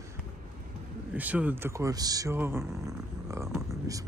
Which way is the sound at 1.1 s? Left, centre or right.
Centre.